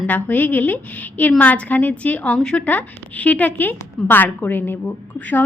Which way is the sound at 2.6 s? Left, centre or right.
Left.